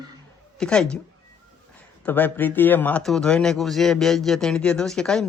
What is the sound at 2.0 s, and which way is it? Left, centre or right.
A man's voice, centre.